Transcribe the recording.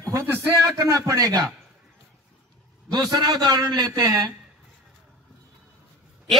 खुद से आंकना पड़ेगा। दूसरा उदाहरण लेते हैं।